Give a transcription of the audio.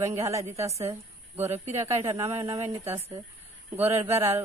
ভেঙে হালাই দিতেছে, ঘরে পিড়া কাইটা নামায় নামায় নিতেছে, ঘরের বেড়ার।